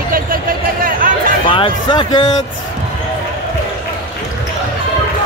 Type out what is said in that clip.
Good, good, good, good, good. Arms, arms. 5 seconds.